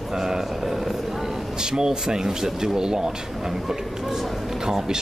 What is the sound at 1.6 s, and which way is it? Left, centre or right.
Speech, right.